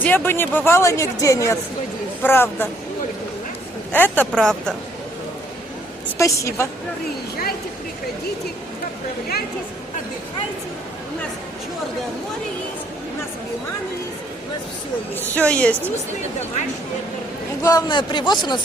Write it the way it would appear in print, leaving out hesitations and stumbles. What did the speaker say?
Где бы ни бывало, нигде нет. Правда. Это правда. Спасибо. Приезжайте, приходите, поправляйтесь, отдыхайте. У нас Черное море есть, у нас лиманы есть, у нас все есть. Все есть. Вкусные домашние торты. Главное, привоз у нас.